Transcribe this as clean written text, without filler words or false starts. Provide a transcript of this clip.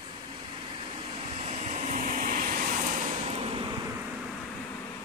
(no speech)